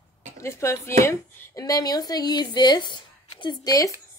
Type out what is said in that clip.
This perfume. And then we also use this. Just this.